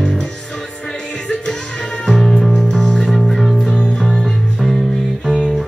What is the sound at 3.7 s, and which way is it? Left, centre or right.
Music, centre.